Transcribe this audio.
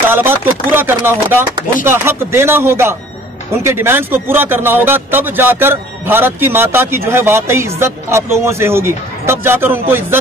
मुतालबात को पूरा करना होगा, उनका हक देना होगा, उनके डिमांड्स को पूरा करना होगा, तब जाकर भारत की माता की जो है वाकई इज्जत आप लोगों से होगी, तब जाकर उनको इज्जत।